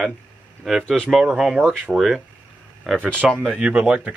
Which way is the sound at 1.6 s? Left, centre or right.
Centre.